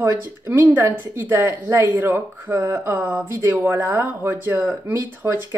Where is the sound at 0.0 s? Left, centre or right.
Right.